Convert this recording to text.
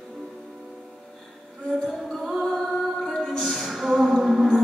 В этом городе сонном.